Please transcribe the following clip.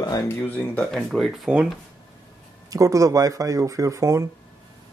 I'm using the Android phone. Go to the Wi-Fi of your phone.